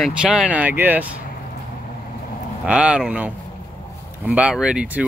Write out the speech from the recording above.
In China, I guess. I don't know. I'm about ready to.